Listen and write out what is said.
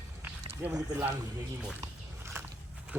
เนี่ยมันจะเป็นรางหินอย่างนี้หมด